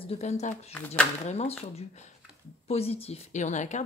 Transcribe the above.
De Pentacle. Je veux dire, on est vraiment sur du positif. Et on a la carte